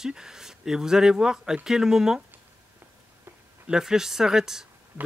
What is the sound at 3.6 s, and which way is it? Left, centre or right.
Speech, centre.